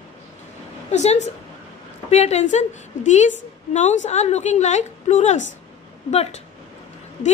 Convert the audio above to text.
Students, pay attention. These nouns are looking like plurals, but they